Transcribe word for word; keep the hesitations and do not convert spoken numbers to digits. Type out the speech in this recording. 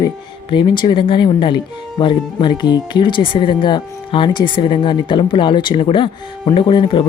ప్రేమించే విధంగానే ఉండాలి. వారికి వారికి కీడు చేసే విధంగా, హాని చేసే విధంగా నీ తలంపుల ఆలోచనలు కూడా ఉండకూడదని ప్రభు.